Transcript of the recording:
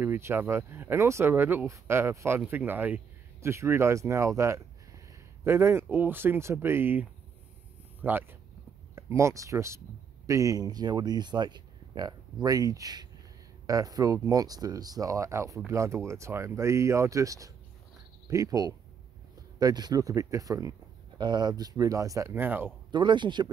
With each other. And also a little fun thing that I just realised now, that they don't all seem to be like monstrous beings, you know, with these like rage filled monsters that are out for blood all the time. They are just people. They just look a bit different. I've just realised that now. The relationship